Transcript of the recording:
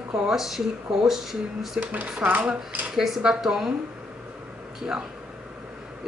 Ricoste, não sei como é que fala, que é esse batom aqui, ó.